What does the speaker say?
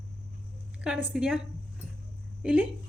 ಕಾಣಿಸ್ತಿದ್ಯಾ ಇಲ್ಲಿ?